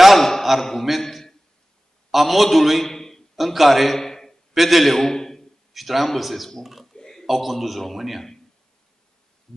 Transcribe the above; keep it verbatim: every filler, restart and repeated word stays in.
Argument a modului în care P D L-ul și Traian Băsescu au condus România.